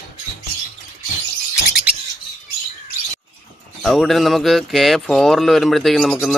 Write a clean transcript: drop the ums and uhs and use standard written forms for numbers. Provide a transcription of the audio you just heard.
അതുകൊണ്ട് തന്നെ നമുക്ക് K4 വരുമ്പോഴത്തേക്കും നമുക്കിന്ന്